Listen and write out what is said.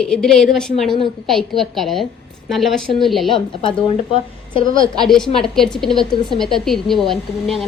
ഇതിലേത് വശം വേണമെങ്കിൽ നമുക്ക് കൈക്ക് വെക്കാമല്ലോ, നല്ല വശമൊന്നും ഇല്ലല്ലോ. അപ്പോൾ അതുകൊണ്ട് ഇപ്പോൾ ചിലപ്പോൾ അടിവശം മടക്കി അടിച്ച് പിന്നെ വെക്കുന്ന സമയത്ത് അത് തിരിഞ്ഞു പോകാൻ. എനിക്ക് മുന്നേ അങ്ങനെ.